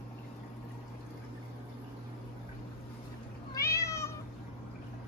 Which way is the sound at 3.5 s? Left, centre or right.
Centre.